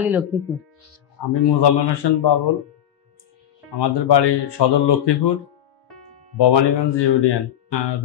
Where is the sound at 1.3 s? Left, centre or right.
Left.